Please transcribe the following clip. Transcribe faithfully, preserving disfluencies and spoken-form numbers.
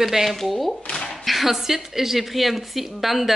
Bien beau. Ensuite, j'ai pris un petit bandana.